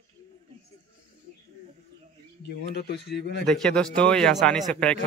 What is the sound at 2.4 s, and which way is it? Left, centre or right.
Speech, left.